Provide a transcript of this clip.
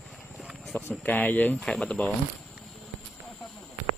ស្រុកសង្កែយើងខេត្តបាត់ដំបង។